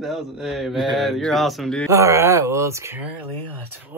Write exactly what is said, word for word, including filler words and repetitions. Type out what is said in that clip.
That was, hey man, you're awesome, dude. All right, well, it's currently uh,